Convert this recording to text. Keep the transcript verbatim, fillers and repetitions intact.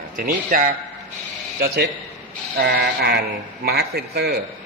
ทีนี้จะจะเช็คอ่าอ่าน mark sensor.